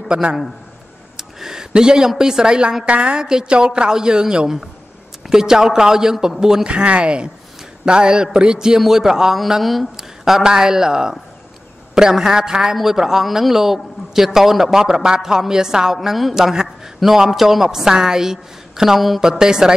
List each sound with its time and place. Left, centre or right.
0.1 s a woman's voice: right
1.1 s a woman's voice: centre
6.7 s a woman's voice: right; by 9.4 s centre
9.6 s a man's voice: centre
19.2 s a man's voice: centre